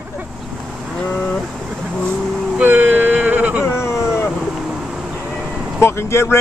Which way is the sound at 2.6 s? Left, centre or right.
Right.